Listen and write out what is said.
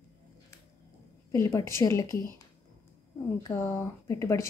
పెళ్లి పట్టు చీరలకి, ఇంకా పెట్టుబడి.